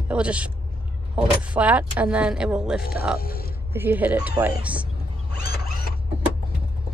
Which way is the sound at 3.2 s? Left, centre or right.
Left.